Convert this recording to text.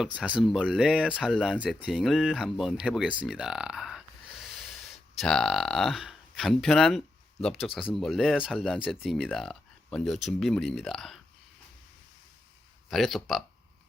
사슴벌레 산란 세팅을 한번 해보겠습니다. 자, 간편한 넓적 사슴벌레 산란 세팅입니다. 먼저 준비물입니다. 다래톱밥.